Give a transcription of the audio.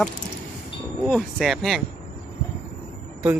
โอ้แสบแห้ง เพิ่ง